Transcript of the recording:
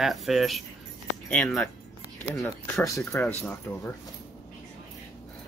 That fish and the Krusty Krab's knocked over.